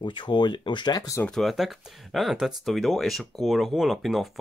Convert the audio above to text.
Úgyhogy most elköszönök tőletek, remélem, tetszett a videó, és akkor a holnapi nap.